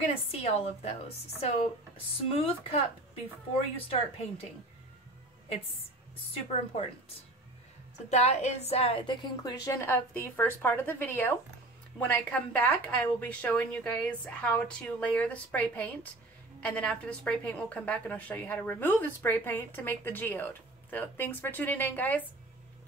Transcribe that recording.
Going to see all of those. So smooth cup before you start painting. It's super important. So that is the conclusion of the first part of the video. When I come back, I will be showing you guys how to layer the spray paint. And then after the spray paint, we'll come back and I'll show you how to remove the spray paint to make the geode. So thanks for tuning in, guys.